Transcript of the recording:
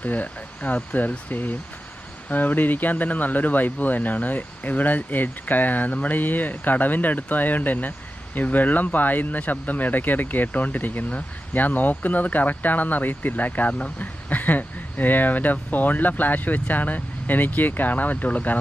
അകത്ത് കയറി സ്റ്റേ ചെയ്യും. ഇവിടെ ഇരിക്കാൻ തന്നെ നല്ലൊരു വൈബ് തന്നെയാണ്. ഇവിടെ നമ്മുടെ ഈ കടവിന്റെ അടുത്തായതുകൊണ്ട് തന്നെ ഈ വെള്ളം പായുന്ന ശബ്ദം ഇടയ്ക്കിടയ്ക്ക് കേട്ടുകൊണ്ടിരിക്കുന്നു. ഞാൻ നോക്കുന്നത് കറക്റ്റാണെന്ന് അറിയത്തില്ല, കാരണം മറ്റേ ഫോണിലെ ഫ്ലാഷ് വെച്ചാണ് എനിക്ക് കാണാൻ പറ്റുള്ളൂ. കാരണം.